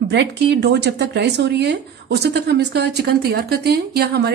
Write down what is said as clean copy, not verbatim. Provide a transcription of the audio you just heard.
Bread की dough जब तक राइस हो रही है उस तक हम इसका चिकन तैयार करते हैं। या हमारे।